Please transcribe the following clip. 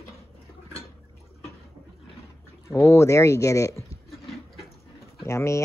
Oh, there you get it. Yummy,